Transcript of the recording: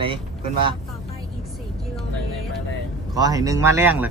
เพิ่นว่า ต่อไปอีก 4 กิโลเมตร ขอให้หนึ่งมาแรง